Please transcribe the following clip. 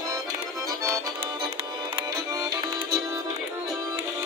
(no speech)